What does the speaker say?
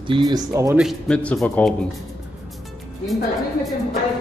Die ist aber nicht mit zu verkaufen. Jedenfalls nicht mit dem Preis.